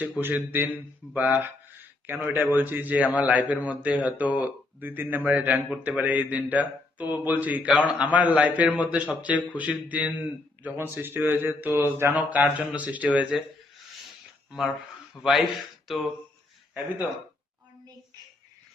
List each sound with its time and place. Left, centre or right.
0.2 s a man's voice: right
12.1 s a man's voice: centre
15.1 s speech: centre